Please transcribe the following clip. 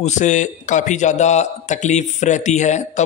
उसे काफ़ी ज़्यादा तकलीफ़ रहती है। तब।